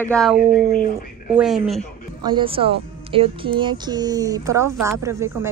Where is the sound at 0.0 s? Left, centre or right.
Centre.